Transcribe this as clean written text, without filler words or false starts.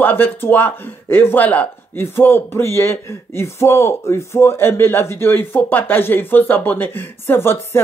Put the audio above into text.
Avec toi. Et voilà, il faut prier, il faut aimer la vidéo, il faut partager, il faut s'abonner. C'est votre